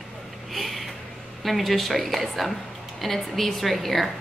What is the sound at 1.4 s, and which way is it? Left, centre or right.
A woman's voice, centre.